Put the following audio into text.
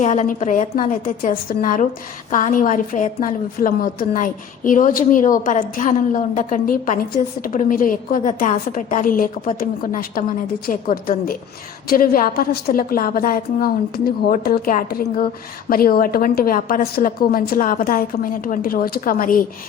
చేయాలని ప్రయత్నాలు అయితే చేస్తున్నారు. కానీ వారి ప్రయత్నాలు విఫలమవుతున్నాయి. ఈరోజు మీరు పరధ్యానంలో ఉండకండి. పని చేసేటప్పుడు మీరు ఎక్కువగా ధ్యాస పెట్టాలి, లేకపోతే మీకు నష్టం అనేది చేకూరుతుంది. చిరు వ్యాపారస్తులకు లాభదాయకంగా ఉంటుంది. హోటల్, క్యాటరింగ్ మరియు అటువంటి వ్యాపారస్తులకు మంచి లాభదాయకమైనటువంటి రోజుగా మరి.